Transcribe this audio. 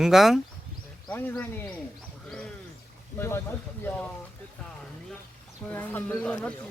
건강? 강 이사님. 이거 맞지요? 고양이. 이거 맞지?